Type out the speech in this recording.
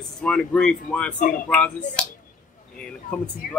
This is Ronnie Green from YMC Enterprises, and I'm coming to you